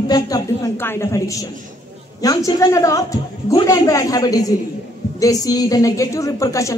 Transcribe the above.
Impact of different kind of addiction. Young children adopt good and bad habit easily. They see the negative repercussion.